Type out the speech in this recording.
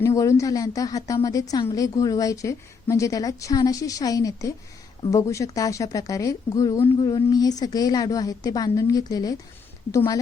आणि वळून झाल्यानंतर हातामध्ये चांगले घोळवायचे, म्हणजे त्याला छान अशी शाईन येते. बघू शकता अशा प्रकारे घोळवून घोळवून मी हे सगळे लाडू आहेत ते बांधून घेतलेले आहेत. तुम्हाला.